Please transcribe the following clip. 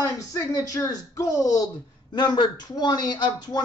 Signatures Gold, number 20 of 20.